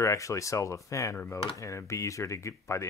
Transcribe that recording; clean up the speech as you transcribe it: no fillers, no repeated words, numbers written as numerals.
Actually sells a fan remote, and it'd be easier to get by the